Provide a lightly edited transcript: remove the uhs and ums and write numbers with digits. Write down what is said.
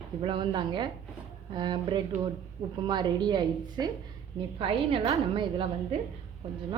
இவ்வளவு தாங்க bread upma ready ஆயிடுச்சு. நீ ஃபைனலாக நம்ம இதில் வந்து கொஞ்சமாக.